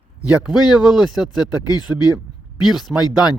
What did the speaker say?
Як виявилося, це такий собі пірс-майданчик.